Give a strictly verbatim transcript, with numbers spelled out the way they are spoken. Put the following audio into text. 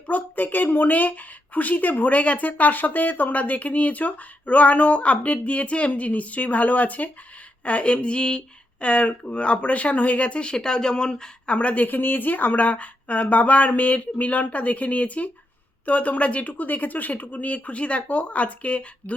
প্রত্যেকের মনে খুশিতে ভরে গেছে। তার সাথে তোমরা দেখে নিয়েছো, রোহানও আপডেট দিয়েছে, এমজি নিশ্চয়ই ভালো আছে। এমজি অপারেশান হয়ে গেছে, সেটাও যেমন আমরা দেখে নিয়েছি, আমরা বাবা আর মেয়ের মিলনটা দেখে নিয়েছি। তো তোমরা যেটুকু দেখেছো সেটুকু নিয়ে খুশি থাকো। আজকে।